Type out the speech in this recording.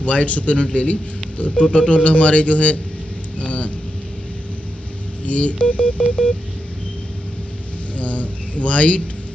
White super unit ले ली। तो total हमारे जो है ये वाइट।